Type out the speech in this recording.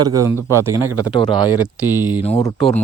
இருக்கிறது வந்து பார்த்திங்கன்னா கிட்டத்தட்ட ஒரு 1100 டு ஒரு